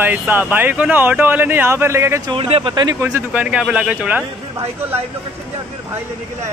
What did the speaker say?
भाई साहब, भाई को ना ऑटो वाले ने यहाँ पर लेकर के छोड़ दिया, पता नहीं कौन सी दुकान के यहाँ पे लाकर छोड़ा। फिर भाई को लाइव लोकेशन दिया, फिर भाई लेने के लिए।